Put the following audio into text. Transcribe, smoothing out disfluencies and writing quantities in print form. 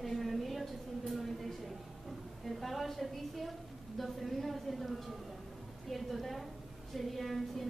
9.896. El pago del servicio, 12.980. Y el total serían